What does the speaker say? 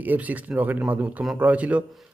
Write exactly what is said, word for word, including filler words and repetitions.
F sixteen রকেটের মাধ্যমে উৎক্ষেপণ করা হয়েছিল।